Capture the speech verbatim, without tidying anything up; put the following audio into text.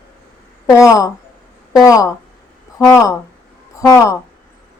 প, প, ফ, ফ।